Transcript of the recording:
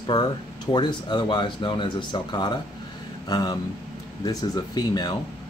Spur tortoise, otherwise known as a sulcata. This is a female.